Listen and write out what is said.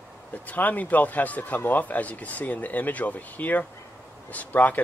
The timing belt has to come off, as you can see in the image over here. The sprocket